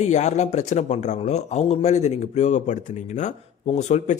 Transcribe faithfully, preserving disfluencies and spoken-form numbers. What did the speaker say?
யாரெல்லாம் பிரச்சனை பண்ணுறாங்களோ அவங்க மேலே இதை நீங்கள் பிரயோகப்படுத்துனீங்கன்னா உங்கள் சொல் பேச்சு.